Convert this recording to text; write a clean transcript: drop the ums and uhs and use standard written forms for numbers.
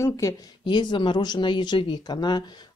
Есть замороженная ежевика. Она